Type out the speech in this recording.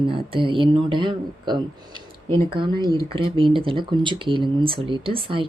எனக்கான இருக்கிற வேண்டுதலை கொஞ்சம் கேளுங்கன்னு சொல்லிட்டு சாய்.